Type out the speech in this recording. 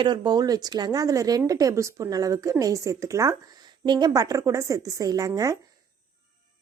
ஒரு பவுல் வச்சுக்கலாங்க. அதில் 2 டேபிள் ஸ்பூன் அளவுக்கு நெய் சேர்த்துக்கலாம். நீங்கள் பட்டர் கூட சேர்த்து செய்யலாங்க.